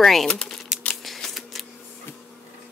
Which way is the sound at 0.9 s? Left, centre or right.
Centre.